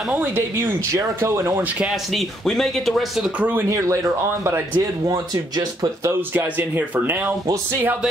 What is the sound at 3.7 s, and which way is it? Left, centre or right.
Speech, right.